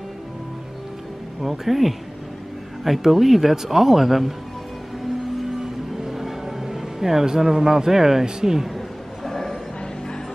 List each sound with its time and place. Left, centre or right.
1.4 s speech: centre
3.0 s speech: centre
5.6 s music: centre
7.2 s speech: right
8.7 s a sound: centre